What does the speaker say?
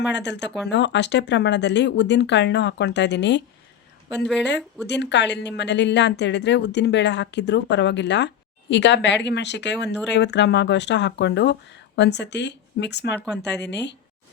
ಪ್ರಮಾಣದಲ್ಲಿ ತಗೊಂಡು ಅಷ್ಟೇ ಪ್ರಮಾಣದಲ್ಲಿ ಉದ್ದಿನ ಕಾಳನ್ನು ಹಾಕ್ಕೊಳ್ತಾ ಇದ್ದೀನಿ. ಒಂದು ವೇಳೆ ಉದ್ದಿನ ಕಾಳಿನ ನಿಮ್ಮ ಮನೇಲಿ ಇಲ್ಲ ಅಂತ ಹೇಳಿದರೆ ಉದ್ದಿನ ಬೇಳೆ ಹಾಕಿದ್ರೂ ಪರವಾಗಿಲ್ಲ. ಈಗ ಬ್ಯಾಡಗಿ ಮೆಣಸಿನ್ಕಾಯಿ ಒಂದು 150 ಗ್ರಾಮ್ ಆಗುವಷ್ಟು ಹಾಕ್ಕೊಂಡು ಒಂದು ಸತಿ ಮಿಕ್ಸ್ ಮಾಡ್ಕೊತಾ ಇದ್ದೀನಿ.